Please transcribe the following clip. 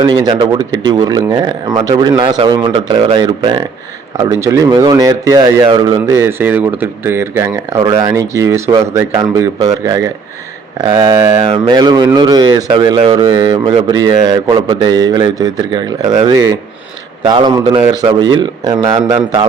நீங்கள் சண்டை போட்டு கெட்டி உருளுங்க, மற்றபடி நான் சபை மன்ற தலைவராக இருப்பேன் அப்படின்னு சொல்லி மிகவும் நேர்த்தியாக ஐயா அவர்கள் வந்து செய்து கொடுத்துக்கிட்டு இருக்காங்க, அவருடைய அணிக்கு விசுவாசத்தை காண்பிப்பதற்காக. மேலும் இன்னொரு சபையில் ஒரு மிகப்பெரிய குழப்பத்தை விளைவித்து வைத்திருக்கிறார்கள். அதாவது தாளமுத்துநகர் சபையில் நான் தான் தாள